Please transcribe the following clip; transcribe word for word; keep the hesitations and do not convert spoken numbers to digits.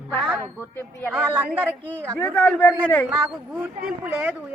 వాళ్ళందరికీ జీతాలు పెరిగినాయి. మాకు గుర్తింపు లేదు.